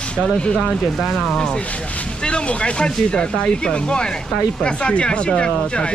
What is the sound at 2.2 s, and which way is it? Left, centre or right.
Speech, left.